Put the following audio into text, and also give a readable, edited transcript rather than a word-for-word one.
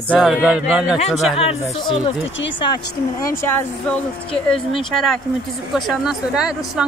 Bəli, bəli, mənlə Həmişə köməklik arzusu olubdu ki, sakitimin həmişə arzusu olubdu ki, özümün şəraitimi düzüb qoşandan sonra Ruslan.